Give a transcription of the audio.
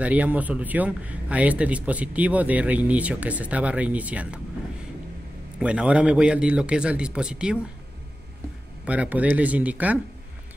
Daríamos solución a este dispositivo de reinicio que se estaba reiniciando. Bueno, ahora me voy a lo que es al dispositivo para poderles indicar.